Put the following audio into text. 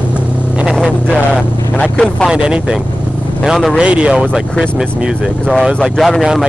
And I couldn't find anything. And on the radio was like Christmas music. So I was like driving around in my